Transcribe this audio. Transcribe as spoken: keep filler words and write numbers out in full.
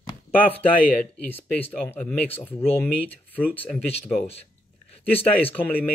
BARF diet is based on a mix of raw meat, fruits, and vegetables. This diet is commonly made